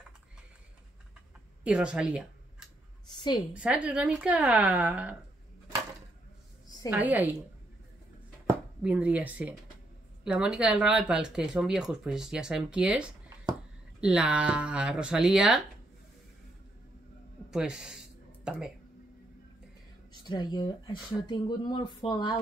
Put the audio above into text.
I Rosalía. Saps? Una mica. Ahí, ahí. Vindria a ser. La Mònica del Raval, pels que són viejos, pues ja sabem qui és. La Rosalía, pues també. Ostres, jo això he tingut molt fallout.